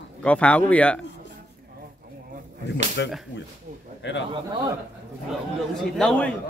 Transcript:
Có pháo quý vị ạ. Đâu.